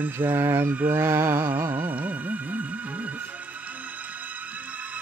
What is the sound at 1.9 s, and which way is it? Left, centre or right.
Music, right.